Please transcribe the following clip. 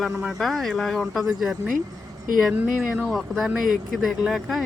అనమాట. ఇలాగ ఉంటుంది జర్నీ. ఇవన్నీ నేను ఒకదాన్నే ఎక్కి దిగలేక.